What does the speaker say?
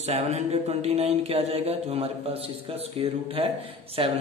729 क्या आ जाएगा, जो हमारे पास इसका स्क्वायर रूट है।